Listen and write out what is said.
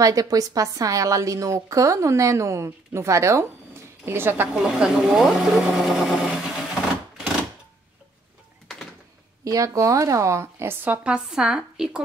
Vai depois passar ela ali no cano, né, no varão. Ele já tá colocando o outro. E agora, ó, é só passar e colocar.